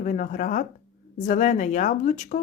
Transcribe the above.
Виноград, зелене яблучко.